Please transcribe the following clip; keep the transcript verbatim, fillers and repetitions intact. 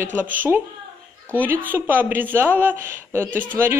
Лапшу, курицу пообрезала, то есть варю.